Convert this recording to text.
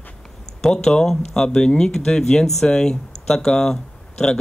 Po to, aby nigdy więcej taka tragedia.